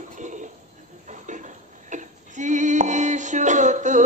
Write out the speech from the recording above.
Jisu.